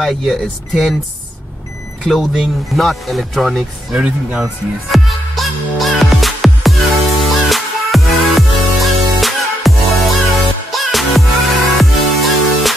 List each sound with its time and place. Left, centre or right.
0.0 s speech: centre
2.0 s speech: centre
3.9 s speech: centre
4.9 s music: centre